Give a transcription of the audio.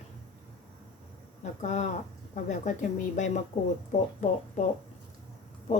แล้วก็ป้าแววก็จะมีใบมะกรูดโปะโปะโปะ โปะ